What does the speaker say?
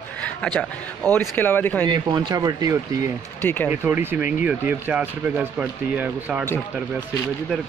अच्छा, और इसके अलावा दिखाएंगे। ये पोंछा पट्टी होती है। ठीक है। ये थोड़ी सी महंगी होती है, 50 रुपये गज पड़ती है, 60 70 रुपये 80 रुपये जिधर।